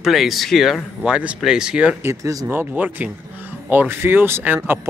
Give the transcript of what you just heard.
Place here, why this place here, it is not working. Orpheus and Apollo.